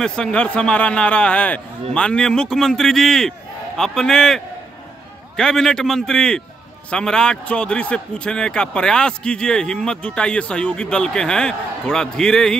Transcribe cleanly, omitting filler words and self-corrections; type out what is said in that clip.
संघर्ष हमारा नारा है। माननीय मुख्यमंत्री जी अपने कैबिनेट मंत्री सम्राट चौधरी से पूछने का प्रयास कीजिए, हिम्मत जुटाइए, सहयोगी दल के हैं, थोड़ा धीरे ही।